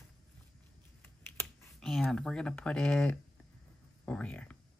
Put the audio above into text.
And we're going to put it over here.